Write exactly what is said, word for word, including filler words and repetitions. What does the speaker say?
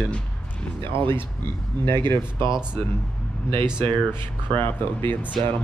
And all these negative thoughts and naysayer crap that was being said.